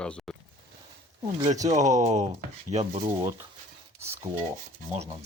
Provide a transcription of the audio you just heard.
Ну, для цього я беру от скло. Можна.